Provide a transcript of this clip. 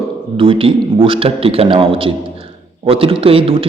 দুইটি বুস্টার টিকা নেওয়া উচিত। অতিরিক্ত এই দুটি।